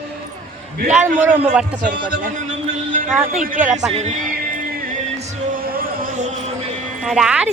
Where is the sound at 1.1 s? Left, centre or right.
Centre.